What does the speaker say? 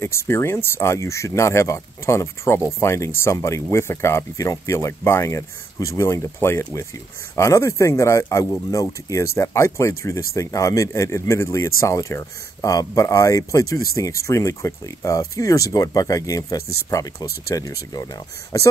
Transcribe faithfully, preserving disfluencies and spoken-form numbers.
experience. Uh, you should not have a ton of trouble finding somebody with a copy if you don't feel like buying it who's willing to play it with you. Another thing that I, I will note is that I played through this thing. Now, I mean, admittedly, it's solitaire, uh, but I played through this thing extremely quickly. Uh, a few years ago at Buckeye Game Fest, this is probably close to ten years ago now, I saw